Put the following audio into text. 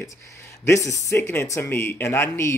This is sickening to me, and I need